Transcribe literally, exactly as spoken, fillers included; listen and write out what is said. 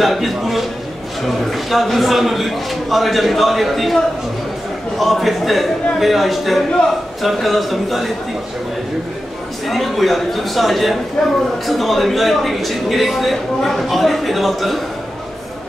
Yani biz bunu yangını söndürdük, araca müdahale ettik. Afette veya işte trafik kazasına müdahale ettik. İstediğimiz bu yani. Bizim sadece kısa zamanda müdahale etmek için gerekli alet ve edevatların.